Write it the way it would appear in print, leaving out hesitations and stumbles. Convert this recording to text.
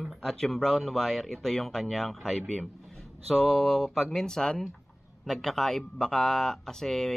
At yung brown wire, ito yung kanyang high beam. So, pag minsan, baka kasi.